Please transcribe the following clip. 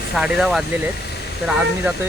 10:30 वाजलेले आहेत. तर आज मी जातोय.